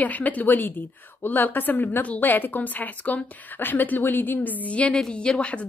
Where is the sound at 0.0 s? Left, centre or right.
Centre.